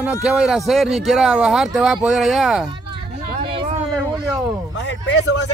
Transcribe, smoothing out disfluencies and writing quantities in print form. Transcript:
No, ¿qué va a ir a hacer? Ni quiera bajar, te va a poder allá. Dale, vamos, Julio. Más el peso va a ser.